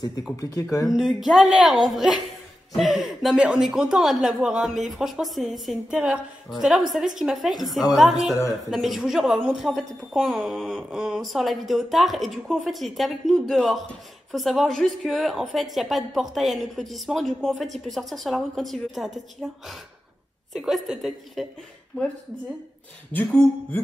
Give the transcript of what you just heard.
C'était compliqué quand même. Une galère en vrai. Non mais on est content hein, de l'avoir, hein, mais franchement c'est une terreur. Ouais. Tout à l'heure, vous savez ce qu'il m'a fait? Il s'est barré. Ah ouais, en plus, tout à l'heure, il a fait une connerie. Non mais je vous jure, on va vous montrer en fait pourquoi on sort la vidéo tard. Et du coup en fait il était avec nous dehors. Faut savoir juste que en fait il n'y a pas de portail à notre lotissement. Du coup en fait il peut sortir sur la route quand il veut. Putain la tête qu'il a. C'est quoi cette tête qu'il fait? Bref, tu te disais. Du coup, vu